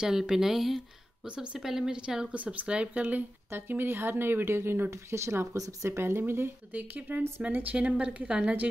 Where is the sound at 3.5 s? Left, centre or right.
Right.